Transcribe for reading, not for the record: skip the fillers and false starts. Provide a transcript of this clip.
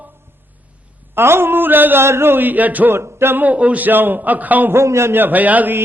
အောင်သူတကာတို့၏အထွတ် တမုတ်အုပ်ဆောင် အခေါင်ဘုန်းမြတ်မြတ်ဘုရားသည